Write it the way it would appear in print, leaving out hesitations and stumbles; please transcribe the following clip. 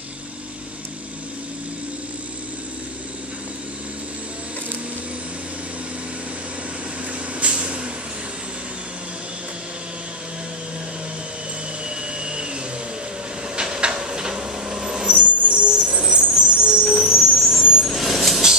(no speech)